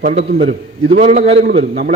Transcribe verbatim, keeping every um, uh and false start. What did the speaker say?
പലയിടത്തും വരും. ഇതുപോലുള്ള കാര്യങ്ങൾ വരും. നമ്മളെ.